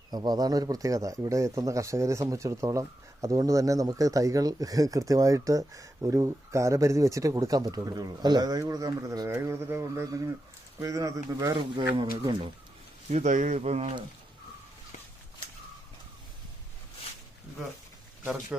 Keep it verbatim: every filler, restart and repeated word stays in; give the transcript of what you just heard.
അപ്പോൾ അതാണ് ഒരു പ്രത്യേകത ഇവിടെ എത്തുന്ന കർഷകരെ സംബന്ധിച്ചിടത്തോളം. അതുകൊണ്ട് തന്നെ നമുക്ക് തൈകൾ കൃത്യമായിട്ട് ഒരു കാലപരിധി വെച്ചിട്ട് കൊടുക്കാൻ പറ്റുള്ളൂ. പറ്റുള്ളൂ. അല്ലാതെ തൈ കൊടുക്കാൻ പറ്റത്തില്ല. തൈ കൊടുത്തിട്ട് കൊണ്ടുപോയി ഇപ്പോൾ ഇതിനകത്ത് ഇത് വേറെ പ്രത്യേകത എന്ന് പറഞ്ഞാൽ ഇതുണ്ടോ, ഈ തൈ ഇപ്പോൾ നാളെ ഇത് കറക്റ്റ്.